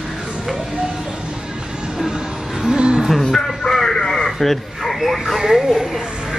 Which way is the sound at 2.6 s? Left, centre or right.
Right.